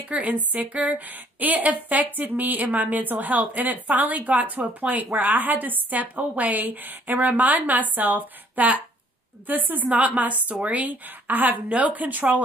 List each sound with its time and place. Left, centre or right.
0.1 s a woman's voice: right
11.1 s a woman's voice: right